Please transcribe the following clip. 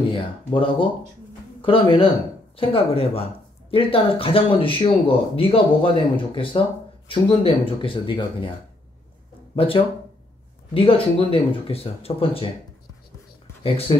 이야. 뭐라고? 그러면은 생각을 해봐. 일단은 가장 먼저 쉬운 거, 네가 뭐가 되면 좋겠어? 중근 되면 좋겠어. 네가 그냥. 맞죠? 네가 중근 되면 좋겠어. 첫 번째. X.